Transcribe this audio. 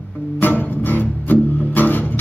(no speech)